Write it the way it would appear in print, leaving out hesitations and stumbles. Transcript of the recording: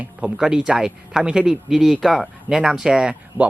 ผมก็ดีใจ ถ้ามีเทคนิคดีๆ ก็แนะนำแชร์บอก